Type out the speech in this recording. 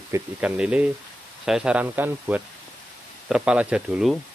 Bibit ikan lele, saya sarankan buat terpal aja dulu.